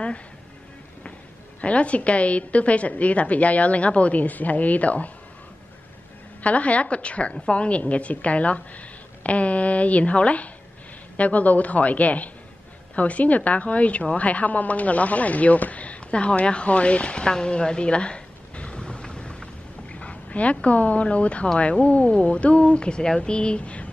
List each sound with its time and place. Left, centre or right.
1.6 s a woman's voice: left
6.4 s a woman's voice: left